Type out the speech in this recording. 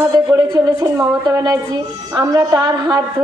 গড়ে চলেছেন মমতা ব্যানার্জি, আমরা তার হাত ধরে।